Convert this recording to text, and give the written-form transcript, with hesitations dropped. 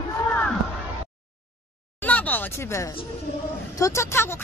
나봐, 집에. 저 차 타고.